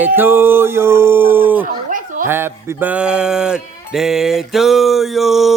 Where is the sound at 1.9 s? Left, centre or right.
Right.